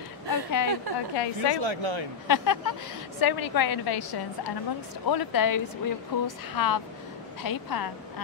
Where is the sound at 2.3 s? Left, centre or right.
Left.